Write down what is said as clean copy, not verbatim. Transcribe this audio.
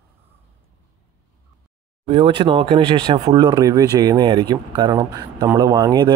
ഉപയോഗിച്ച് നോക്കിയതിന് ശേഷം ഫുള്ള് റിവ്യൂ ചെയ്യുന്നതായിരിക്കും. കാരണം നമ്മൾ വാങ്ങിയത്.